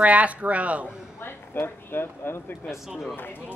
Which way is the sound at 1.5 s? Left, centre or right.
Left.